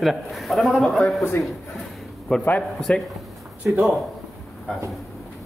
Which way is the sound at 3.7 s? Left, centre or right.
Right.